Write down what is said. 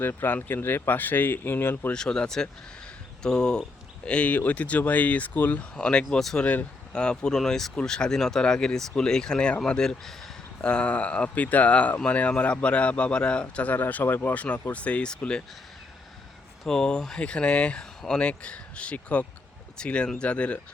প্রাণকেন্দ্রে, পাশেই ইউনিয়ন পরিষদ আছে। তো এই ঐতিহ্যবাহী স্কুল, অনেক বছরের পুরনো স্কুল, স্বাধীনতার আগের স্কুল। এইখানে আমাদের পিতা মানে আমার আব্বারা, বাবারা, চাচারা সবাই পড়াশোনা করছে এই স্কুলে। তো এখানে অনেক শিক্ষক ছিলেন যাদের।